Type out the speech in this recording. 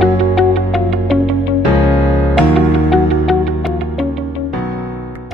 (no speech)